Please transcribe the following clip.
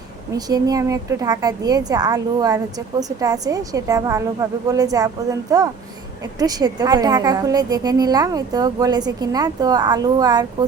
মিশিয়ে নিয়ে আমি একটু ঢাকা দিয়ে যে আলু আর হচ্ছে কচুটা আছে সেটা ভালোভাবে গলে যাওয়া পর্যন্ত একটু সেদ্ধ করে ঢাকা খুলে দেখে নিলাম এই তো গলেছে কিনা। তো আলু আর কচু।